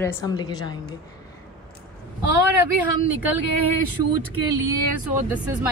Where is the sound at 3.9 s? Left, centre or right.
Right.